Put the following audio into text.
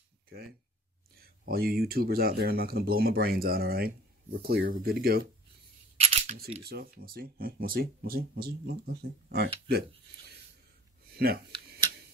Okay. All you YouTubers out there, I'm not going to blow my brains out, all right? We're clear. We're good to go. Wanna see yourself? Wanna see? Wanna see? Wanna see? Wanna see? Wanna see? All right, good. Now,